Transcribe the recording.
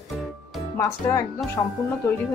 মাছটা একদম সম্পূর্ণ তৈরি।